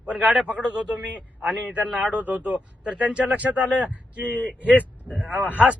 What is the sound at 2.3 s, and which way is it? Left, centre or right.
Speech, right.